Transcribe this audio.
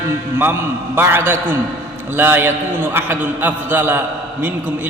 মাম বা'দাকুম লা ইয়াকুনু আহাদুন আফযালা মিনকুম।